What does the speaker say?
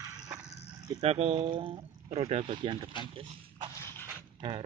Kita ke roda bagian depan guys.